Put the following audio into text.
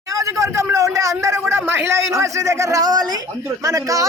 నియోజకవర్గంలో ఉండే అందరూ కూడా మహిళా యూనివర్సిటీ దగ్గర రావాలి. మన.